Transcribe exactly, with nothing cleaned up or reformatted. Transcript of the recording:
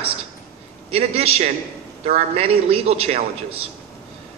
In addition, there are many legal challenges.